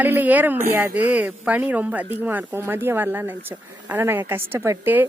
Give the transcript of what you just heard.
காலையில ஏற முடியாது, பனி ரொம்ப அதிகமா இருக்கும், மதியம் வரலாம்னு நினைச்சோம். ஆனா நாங்க கஷ்டப்பட்டு.